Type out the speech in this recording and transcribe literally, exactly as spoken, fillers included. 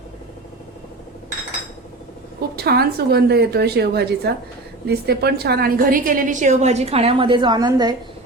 खूप छान सुगंध येतोय शेवभाजीचा, दिसते पण छान आणि घरी केलेली शेवभाजी खाण्यामध्ये जो आनंद आहे.